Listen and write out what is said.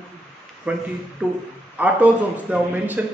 22 autosomes. They have mentioned.